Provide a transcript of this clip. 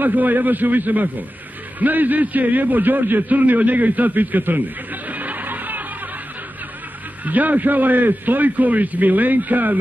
Mahova, jebaše u više mahova. Najžešće je jebo Đorđe Crni, od njega i sad pička trne. Jahala je Stojković Milenka.